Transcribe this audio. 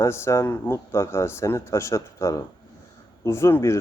Etmezsen mutlaka seni taşa tutarım. Uzun bir